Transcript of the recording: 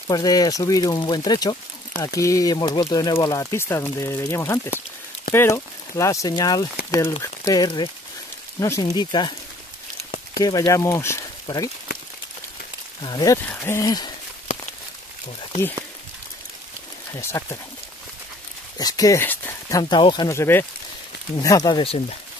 Después de subir un buen trecho, aquí hemos vuelto de nuevo a la pista donde veníamos antes, pero la señal del PR nos indica que vayamos por aquí. A ver, a ver, por aquí, exactamente. Es que tanta hoja no se ve nada de senda.